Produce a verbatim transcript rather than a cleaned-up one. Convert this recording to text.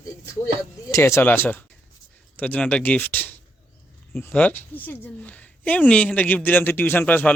ঠিক আছে, চলো আসো, তোর জন্য একটা গিফট ধর। কিসের জন্য? এমনি একটা গিফট দিলাম, তুই টিউশন ক্লাস ভালো।